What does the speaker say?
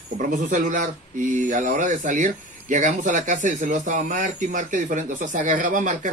Compramos un celular y a la hora de salir, llegamos a la casa y el celular estaba marca y marca diferente. O sea, se agarraba a marcar.